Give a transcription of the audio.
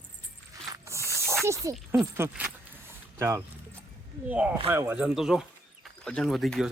ચાલ. વજન તો જો, વજન વધી ગયો.